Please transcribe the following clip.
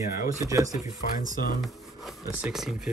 Yeah, I would suggest if you find some, a 1650.